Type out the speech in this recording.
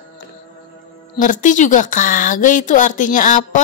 Ngerti juga kagak itu artinya apa.